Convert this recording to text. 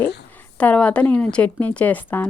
తర్వాత నేను చట్నీ చేస్తాను.